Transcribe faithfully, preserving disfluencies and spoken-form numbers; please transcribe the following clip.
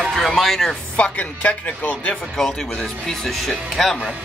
After a minor fucking technical difficulty with this piece of shit camera,